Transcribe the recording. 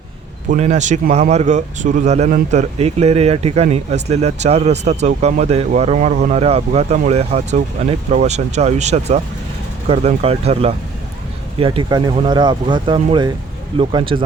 पुणे नाशिक महामार्ग सुरू झाल्यानंतर एकलहरे या ठिकाणी असलेल्या चार रस्ता चौकामध्ये वारंवार होणाऱ्या अपघातामुळे हा चौक अनेक प्रवाशांच्या आयुष्याचा कर्दनकाळ ठरला. या ठिकाणी होणाऱ्या अपघातामुळे लोकांचे.